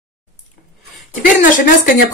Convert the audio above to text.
Теперь наше мяско необходимо.